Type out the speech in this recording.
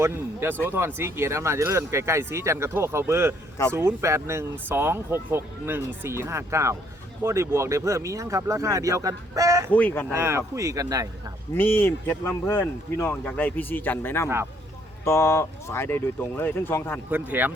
ลยโสธรศรีเกียรติอำนาจเจริญใกล้ๆศรีจันทร์กระโทรเข้าเบอร์ ครับ 0812661459บ่ได้บวกได้เพิ่มมีหยังครับ ราคาเดียวกันเป๊ะ คุยกันได้ครับ คุยกันได้ครับ มีเพชรลำเพิ่นพี่น้องอยากได้พี่ซีจันไปนำ ครับ ต่อสายได้โดยตรงเลยทั้งสองท่าน เพิ่นแถม